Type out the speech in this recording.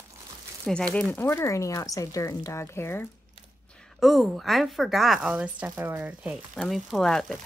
Because I didn't order any outside dirt and dog hair. Oh, I forgot all this stuff I ordered. Okay, let me pull out the